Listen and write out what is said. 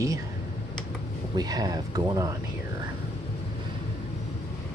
What we have going on here.